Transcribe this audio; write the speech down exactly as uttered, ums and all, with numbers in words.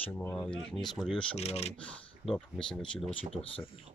Ali ih nismo riješili, ali dobro, mislim da će doći to sve.